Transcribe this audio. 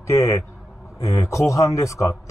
て、後半ですか。